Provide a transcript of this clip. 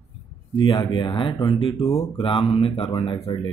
लिया गया है। 22 ग्राम हमने कार्बन डाइऑक्साइड ले।